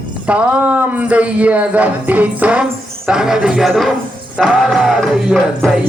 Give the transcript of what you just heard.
தாம் தைய தத்தித்தோம் தகதியதும் தாராதைய தை.